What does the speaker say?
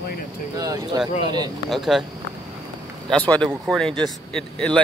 Explain it to you. No, you Okay. Okay. That's why the recording just, it let.